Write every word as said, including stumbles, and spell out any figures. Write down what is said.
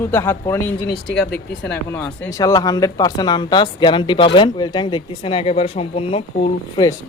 হাত পড়েনি, engine sticker দেখতেছেন এখনো আছে। ইনশাল্লাহ hundred percent untouch guarantee পাবেন। ফুয়েল ট্যাঙ্ক দেখতেছেন একেবারে সম্পূর্ণ ফুল ফ্রেশ।